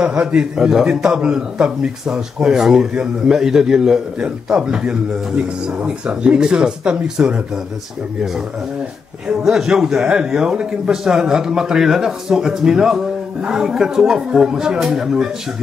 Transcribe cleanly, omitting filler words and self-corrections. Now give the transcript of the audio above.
هذه table mixage console. يعني ديال مائدة ديال ال table ديال mixeur، c'est un mixeur، هذا c'est un mixeur، هذا جوده عالية، ولكن باش هذا ال matériel هذا خصو اثمنه اللي كتوافقوا، ماشي غادي نعملوا هذا الشيء.